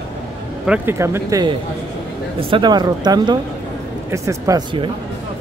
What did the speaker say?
Prácticamente están abarrotando este espacio, ¿eh?